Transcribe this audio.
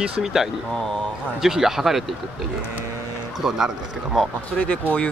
ースみたいに樹皮が剥がれていくっていうことになるんですけども。それでこういう。